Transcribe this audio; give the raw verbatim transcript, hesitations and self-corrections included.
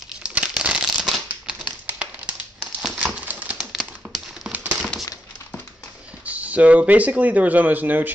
So basically there was almost no